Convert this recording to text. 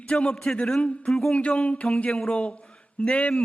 입점업체들은 불공정 경쟁으로 내.